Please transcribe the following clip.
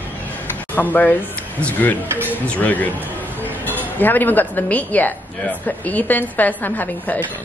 Combos. This is good. This is really good. You haven't even got to the meat yet. Yeah. It's Ethan's first time having Persian.